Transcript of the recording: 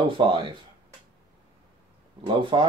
Low 5. Low 5.